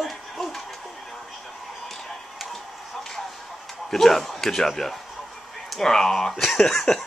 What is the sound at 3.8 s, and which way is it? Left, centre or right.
Speech, centre.